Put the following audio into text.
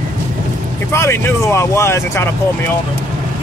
He probably knew who I was and tried to pull me over.